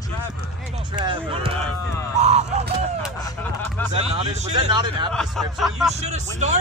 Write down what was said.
Trevor. Was that not an apt description? You should have started.